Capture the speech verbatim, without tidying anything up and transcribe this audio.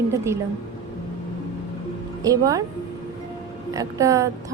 দিলাম। এবার একটা।